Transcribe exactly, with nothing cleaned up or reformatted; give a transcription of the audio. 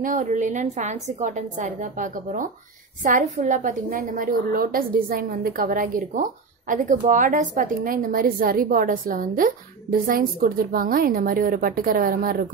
ஒரு linen fancy cotton saree தான் பார்க்க போகிறோம். Saree ஃபுல்லாக பார்த்தீங்கன்னா இந்த மாதிரி ஒரு லோட்டஸ் டிசைன் வந்து கவர் ஆகியிருக்கும். அதுக்கு பார்டர்ஸ் பார்த்தீங்கன்னா இந்த மாதிரி ஜரி பார்டர்ஸில் வந்து டிசைன்ஸ் கொடுத்துருப்பாங்க. இந்த மாதிரி ஒரு பட்டுக்கரை வர மாதிரி இருக்கும்.